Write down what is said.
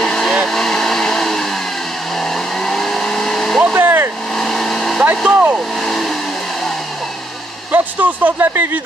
Młody! Daj tu! Chodź tu, stąd lepiej widać.